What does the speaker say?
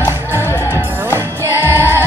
Yeah.